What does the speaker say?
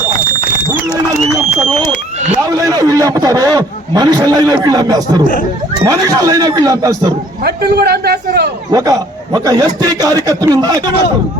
ఊళ్ళైనా వీళ్ళు అమ్ముతారు, యావులైనా వీళ్ళు అమ్ముతారు, మనుషులైనా వీళ్ళు అమ్మేస్తారు, మనుషులైనా వీళ్ళు అమ్మేస్తారు. మట్టులు కూడా అమ్మేస్తారు. ఒక ఎస్టీ కార్యకర్త మీద.